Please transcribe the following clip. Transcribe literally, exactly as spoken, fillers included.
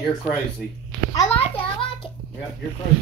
You're crazy. I like it. I like it. Yep, you're crazy.